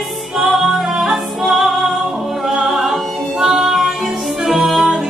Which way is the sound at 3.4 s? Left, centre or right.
Centre.